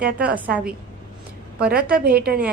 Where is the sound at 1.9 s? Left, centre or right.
Right.